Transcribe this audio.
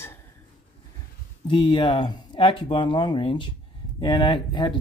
The AccuBond long range, and I had to